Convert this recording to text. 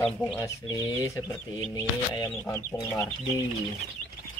Kampung asli seperti ini, ayam kampung Mardi.